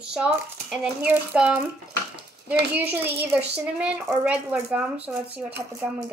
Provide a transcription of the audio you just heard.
Salt, and then here's gum. There's usually either cinnamon or regular gum, so let's see what type of gum we got.